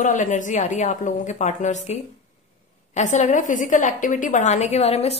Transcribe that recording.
Overall energy आ रही है आप लोगों के पार्टनर्स की। ऐसा लग रहा है फिजिकल एक्टिविटी बढ़ाने के बारे में।